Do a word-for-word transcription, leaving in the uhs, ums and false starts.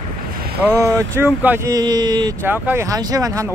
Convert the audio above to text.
어, 지금까지 정확하게 한 시간 한